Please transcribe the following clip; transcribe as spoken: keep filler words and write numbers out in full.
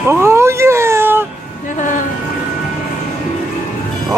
Oh yeah!